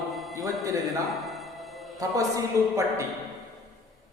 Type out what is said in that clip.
ಇವತ್ತಿನ ದಿನ ತಪಸೀಲು ಪಟ್ಟಿ.